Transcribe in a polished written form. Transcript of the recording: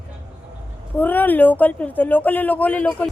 पूर्ण लोकल फिरतो, local local local.